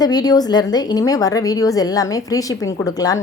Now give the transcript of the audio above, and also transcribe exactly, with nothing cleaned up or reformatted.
இந்த வீடியோஸ்லேருந்து இனிமேல் வர்ற வீடியோஸ் எல்லாமே ஃப்ரீ ஷிப்பிங் கொடுக்கலான்னு.